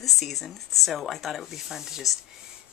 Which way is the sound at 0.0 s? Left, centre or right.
Centre.